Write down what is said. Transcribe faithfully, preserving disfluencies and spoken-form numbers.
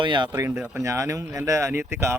യാത്രയുണ്ട്. അപ്പം ഞാനും എന്റെ അനിയത്തി കാർ.